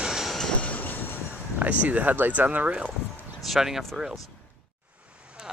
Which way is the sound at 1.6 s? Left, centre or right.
Right.